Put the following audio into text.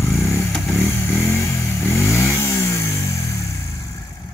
(no speech)